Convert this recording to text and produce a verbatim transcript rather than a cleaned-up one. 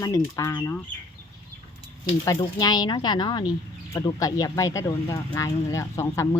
มาหนึ่งปลาเนาะ หนึ่งปลาดุกใหญ่เนาะจ้ะเนาะนี่ปลาดุกกะเอียบไว้ตะโดนแล้วหลายมื้อแล้วสองสามมื้อ